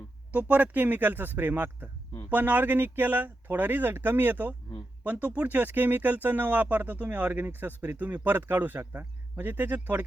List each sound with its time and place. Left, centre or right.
0.3 s speech: centre